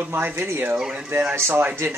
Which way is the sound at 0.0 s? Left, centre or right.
Right.